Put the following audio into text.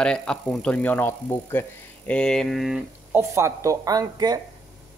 Appunto il mio notebook. Ho fatto anche